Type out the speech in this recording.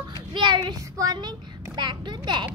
We are responding back to that.